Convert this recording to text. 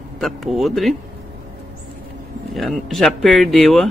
Tá podre. Já perdeu